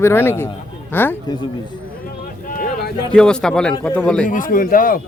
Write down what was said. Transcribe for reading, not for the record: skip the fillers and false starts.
বের হয় নাকি? হ্যাঁ, কি অবস্থা বলেন, কত বলে? 320 করে দাও।